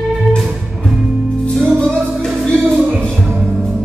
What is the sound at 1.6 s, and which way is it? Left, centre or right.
Music, centre.